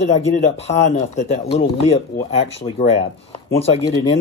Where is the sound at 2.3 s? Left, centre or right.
Centre.